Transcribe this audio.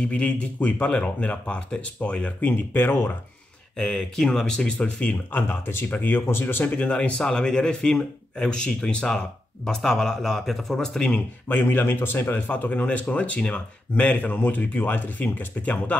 Di cui parlerò nella parte spoiler. Quindi per ora, chi non avesse visto il film, andateci, perché io consiglio sempre di andare in sala a vedere il film. È uscito in sala, bastava la piattaforma streaming, ma io mi lamento sempre del fatto che non escono al cinema, meritano molto di più altri film che aspettiamo da